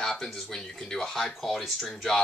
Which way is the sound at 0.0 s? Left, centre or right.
Centre.